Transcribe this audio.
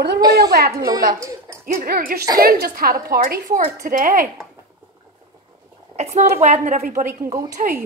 The royal wedding, Lola. Your school just had a party for it today. It's not a wedding that everybody can go to.